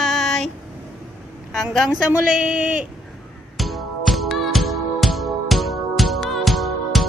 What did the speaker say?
Hanggang sa muli.